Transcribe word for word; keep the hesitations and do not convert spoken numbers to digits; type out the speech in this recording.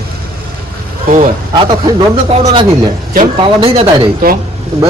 હોવે. આ તો ખાલી દોઢ પાવડો રાખી લે. ચમ? પાવર નહીં જતા રહી. તો?